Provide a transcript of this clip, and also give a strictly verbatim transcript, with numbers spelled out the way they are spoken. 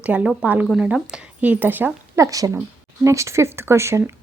నృత్యాల్లో పాల్గొనడం ఈ దశ లక్షణం. Next fifth question.